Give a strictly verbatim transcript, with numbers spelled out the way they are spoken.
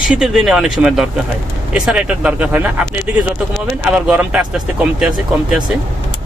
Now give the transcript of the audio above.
শীতের দিনে অনেক সময় দরকার হয়, এছাড়া এটার দরকার হয় না। আপনি এদিকে যত কমাবেন আবার গরমটা আস্তে আস্তে কমতে আছে কমতে আছে।